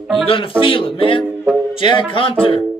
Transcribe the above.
You're gonna feel it, man. Jack Hunter.